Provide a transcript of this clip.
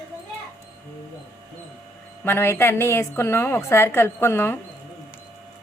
మనమైతే అన్నీ వేసుకున్నాం. ఒకసారి కలుపుకుందాం.